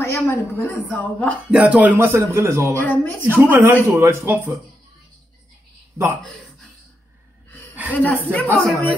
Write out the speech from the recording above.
Eher meine Brille sauber. Ja toll, du machst deine Brille sauber. Ja, Ich hol mein Handtuch, weil ich tropfe. Da. Wenn das Limo gewesen